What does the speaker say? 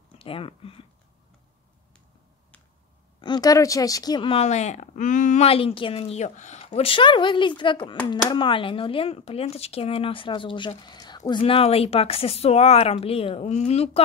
Короче, очки малые, маленькие на нее. Вот шар выглядит как нормальный, но по ленточке я, наверное, сразу уже узнала и по аксессуарам, блин. Ну как?